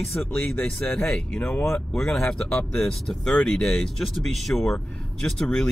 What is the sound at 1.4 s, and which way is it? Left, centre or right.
Speech, left.